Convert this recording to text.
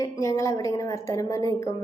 ഞങ്ങൾ അവിടെ ഇങ്ങനെ വർത്തമാനം പറഞ്ഞ് നിൽക്കുമ്പോൾ.